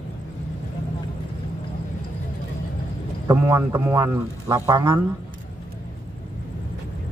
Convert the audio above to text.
Temuan-temuan lapangan.